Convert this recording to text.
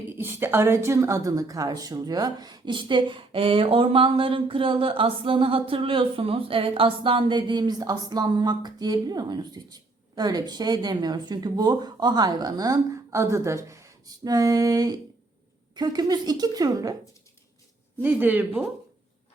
İşte aracın adını karşılıyor. İşte ormanların kralı aslanı hatırlıyorsunuz. Evet, aslan dediğimizde aslanmak diyebiliyor muyuz hiç? Öyle bir şey demiyoruz. Çünkü bu o hayvanın adıdır. Kökümüz iki türlü. Nedir bu?